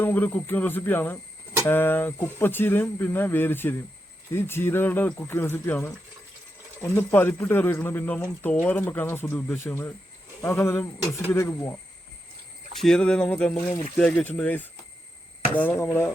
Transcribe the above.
നമുക്കൊരു കുക്കിംഗ് റെസിപ്പിയാണ്. കുപ്പച്ചീരയും പിന്നെ വേരുച്ചീരയും, ഈ ചീരകളുടെ കുക്കിംഗ് റെസിപ്പിയാണ്. ഒന്ന് പരിപ്പിട്ട് കറി വെക്കണം, പിന്നെ ഒന്നും തോരൻ വെക്കാനാണ് ശ്രുതി ഉദ്ദേശിക്കുന്നത്. നമുക്ക് അന്നേരം റെസിപ്പിയിലേക്ക് പോവാം. ചീര നമ്മൾ കണ്ടു വൃത്തിയാക്കി വെച്ചിട്ടുണ്ട് ഗൈസ്. അതാണ് നമ്മുടെ.